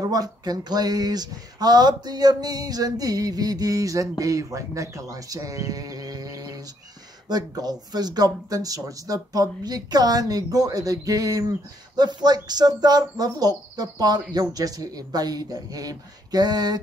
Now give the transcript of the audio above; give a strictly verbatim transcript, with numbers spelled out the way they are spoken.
Working clays, up to your knees in D V Ds and do what Nicola says. The golf is gubbed and so's the pub, you cannae go to the game. The flicks are dark, they've locked the park, you'll just hae to bide at hame. Get